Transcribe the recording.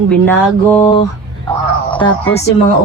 Binago. Tapos yung mga